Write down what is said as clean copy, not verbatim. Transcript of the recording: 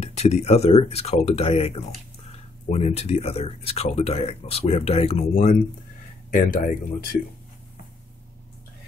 To the other is called a diagonal. One end to the other is called a diagonal. So we have diagonal 1 and diagonal 2.